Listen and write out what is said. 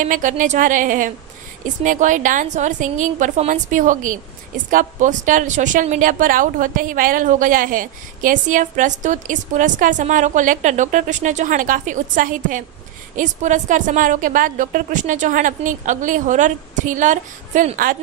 में करने जा रहे हैं। इसमें कोई डांस और सिंगिंग परफॉर्मेंस भी होगी। इसका poster social media पर आउट होते ही वायरल हो गया है। केसीएफ प्रस्तुत इस पुरस्कार समारोह को लेकर डॉक्टर कृष्ण चौहान काफ़ी उत्साहित है। इस पुरस्कार समारोह के बाद डॉक्टर कृष्ण चौहान अपनी अगली horror thriller film आत्मा।